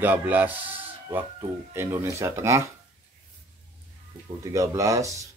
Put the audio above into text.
13 waktu Indonesia Tengah, pukul 13.